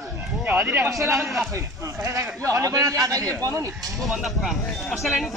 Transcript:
कसैलाई पनि थाहा छैन। यो हवेली बन्यो नि त्योभन्दा पुरानो कसैलाई नि।